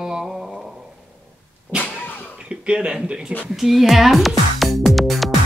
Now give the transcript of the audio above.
Good ending. DMs.